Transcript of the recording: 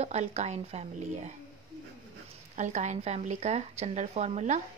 Alkyne family है। Alkyne family का general formula.